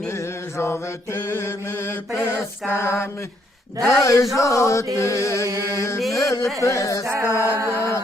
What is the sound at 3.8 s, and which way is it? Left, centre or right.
Speech, left.